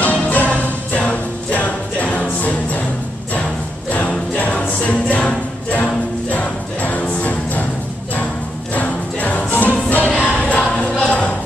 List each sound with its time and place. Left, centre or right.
0.0 s music: left
4.4 s music: left
8.7 s music: left
11.1 s a sound: centre